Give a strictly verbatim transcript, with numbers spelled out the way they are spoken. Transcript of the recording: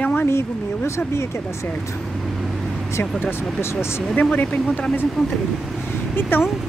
É um amigo meu, eu sabia que ia dar certo. Se eu encontrasse uma pessoa assim. Eu demorei para encontrar, mas encontrei. Então,